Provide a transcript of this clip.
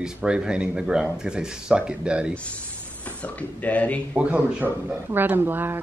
Spray painting the ground. It's going to say, suck it, daddy. Suck it, daddy. What color truck is that? Red and black.